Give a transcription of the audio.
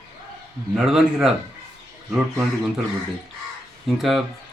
నడవనికి రాదు, రోడ్ వంటి గుంతలు పడ్డాయి. ఇంకా.